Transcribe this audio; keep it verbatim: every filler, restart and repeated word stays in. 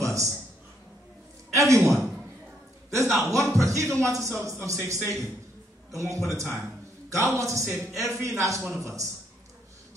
Us. Everyone. There's not one person. He even wants to save Satan at one point in time. God wants to save every last one of us.